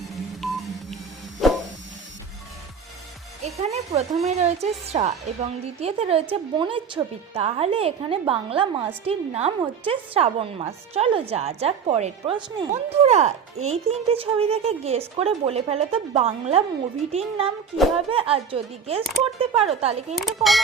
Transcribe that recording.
এখানে প্রথমে রয়েছে শ্রা এবং দ্বিতীয়তে রয়েছে বনের ছবি। তাহলে এখানে বাংলা মাসটির নাম হচ্ছে শ্রাবণ মাস। চলো যা যাক পরের প্রশ্নে। বন্ধুরা, এই তিনটে ছবি দেখে গেস করে বলে ফেলো তো বাংলা মুভিটির নাম কি হবে। আর যদি গেস করতে পারো তাহলে কিন্তু কমেন্ট।